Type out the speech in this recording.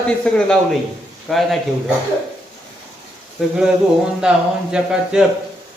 ते सगळं लावलंय, काय नाही ठेवलं. सगळं धुवून धावून चकाचक.